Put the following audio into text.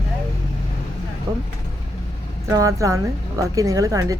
അപ്പം ഇത്രമാത്രമാണ്. ബാക്കി നിങ്ങൾ കണ്ടിട്ട്.